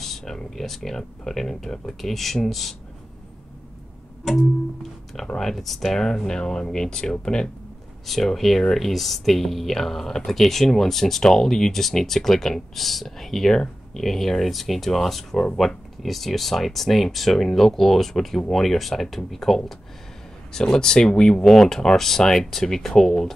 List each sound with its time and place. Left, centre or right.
0.0 s a sound: centre
0.6 s speech: centre
4.2 s music: centre
5.1 s speech: centre
8.1 s speech: centre
21.5 s speech: centre